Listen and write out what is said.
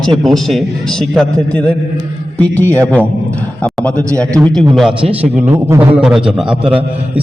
বসে শিক্ষার্থীদের পিটি এবং আমাদের যে অ্যাক্টিভিটিগুলো আছে সেগুলো উপভোগ করার জন্য আপনারা।